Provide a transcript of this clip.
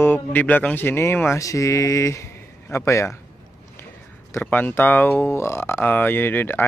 Di belakang sini masih apa ya? Terpantau unit-unit.